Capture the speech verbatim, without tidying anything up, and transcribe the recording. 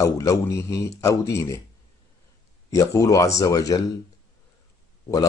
أو لونه أو دينه. يقول عز وجل: